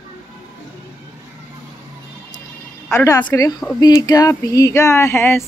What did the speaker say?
आरू dance करियो। भीगा भीगा है।